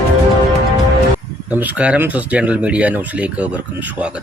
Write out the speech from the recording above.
നമസ്കാരം, സസ് general media ന്യൂസിലേക്ക് ഏവർക്കും സ്വാഗതം.